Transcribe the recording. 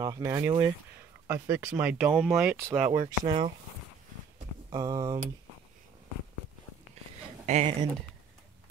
Off manually. I fixed my dome light, so that works now. And